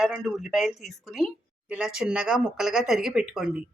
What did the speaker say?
2 ఉల్లిపాయలు తీసుకుని ఇలా చిన్నగా ముక్కలుగా తరిగి పెట్టుకోండి.